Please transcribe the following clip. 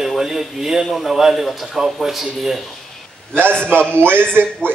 Walio juu yenu na wale watakaokuwa chini yenu. Lazima muweze.